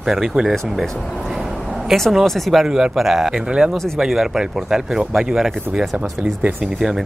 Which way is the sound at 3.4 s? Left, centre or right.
Centre.